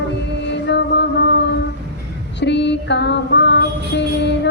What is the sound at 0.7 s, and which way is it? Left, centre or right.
Music, left.